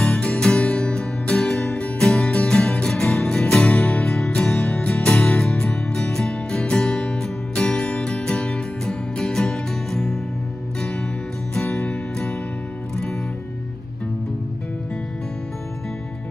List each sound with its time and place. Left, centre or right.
0.0 s music: left
5.9 s music: centre
7.5 s music: centre
11.7 s music: centre